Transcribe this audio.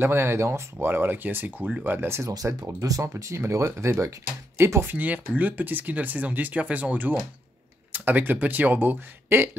L'avant-dernière danse, voilà, qui est assez cool, voilà, de la saison 7 pour 200 petits malheureux V-Bucks. Et pour finir, le petit skin de la saison 10 qui a fait son retour avec le petit robot et